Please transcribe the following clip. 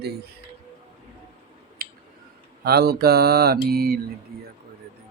দিই, হালকা নীল দিয়া করে দিই।